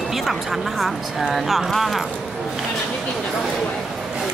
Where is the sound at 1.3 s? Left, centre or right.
Centre.